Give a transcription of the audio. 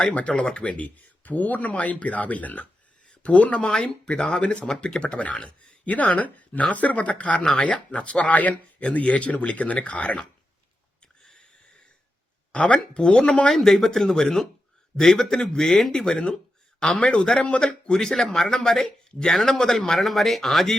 മറ്റുള്ളവർക്ക് വേണ്ടി, പൂർണ്ണമായും പിതാവിൽ നിന്ന്, പൂർണ്ണമായും പിതാവിന് സമർപ്പിക്കപ്പെട്ടവനാണ്. ഇതാണ് നാസിർ വ്രതക്കാരനായ നസ്വറായൻ എന്ന് യേശുവിനെ വിളിക്കുന്നതിന് കാരണം. അവൻ പൂർണ്ണമായും ദൈവത്തിൽ നിന്ന് വരുന്നു, ദൈവത്തിന് വേണ്ടി വരുന്നു. അമ്മയുടെ ഉദരം മുതൽ കുരിശിലെ മരണം വരെ, ജനനം മുതൽ മരണം വരെ, ആജീവ